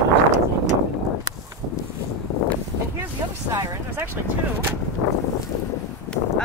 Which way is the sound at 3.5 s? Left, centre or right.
Right.